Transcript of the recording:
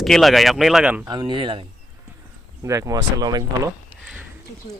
কে লাগায়? আপনি লাগান? আমি নিজেই লাগাই। দেখ, মাশাআল্লাহ, অনেক ভালো।